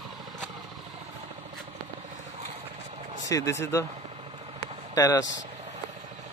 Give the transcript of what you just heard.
See, this is the terrace.